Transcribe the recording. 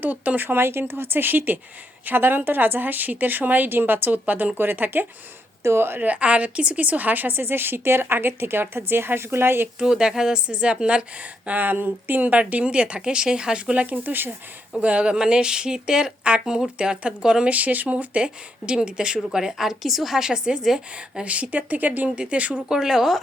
উত্তম সময় কিন্তু হচ্ছে শীতে। সাধারণত রাজাহাঁস শীতের সময় ডিম বাচ্চা উৎপাদন করে থাকে। তো আর কিছু কিছু হাঁস আছে যে শীতের আগের থেকে, অর্থাৎ যে হাঁসগুলাই একটু দেখা যাচ্ছে যে আপনার তিনবার ডিম দিয়ে থাকে, সেই হাঁসগুলা কিন্তু মানে শীতের আগ মুহূর্তে, অর্থাৎ গরমের শেষ মুহূর্তে ডিম দিতে শুরু করে। আর কিছু হাঁস আছে যে শীতের থেকে ডিম দিতে শুরু করলেও।